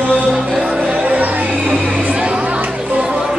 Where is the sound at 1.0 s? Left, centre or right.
Right.